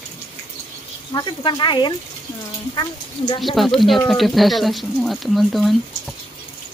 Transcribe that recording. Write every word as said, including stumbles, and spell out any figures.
Masih bukan kain. Hmm. Kan enggak, enggak Sepatunya pada basah semua, teman-teman.